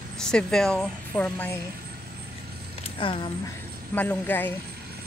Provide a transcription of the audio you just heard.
Seville for my malunggay.